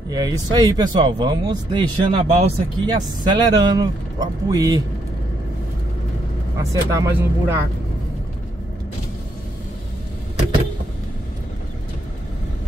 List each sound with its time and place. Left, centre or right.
0.1 s speech: centre
6.7 s speech: centre